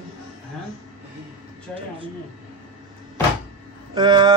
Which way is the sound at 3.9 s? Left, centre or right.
Centre.